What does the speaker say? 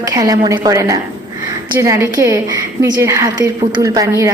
খেলা মনে করে না, যে নারীকে নিজের হাতের পুতুল বানিয়ে।